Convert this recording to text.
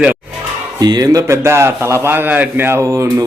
ఏందో పెద్ద తలపాగా కట్టినావు నువ్వు.